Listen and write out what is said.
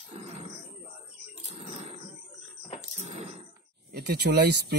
এতে চোলাই স্প্রে।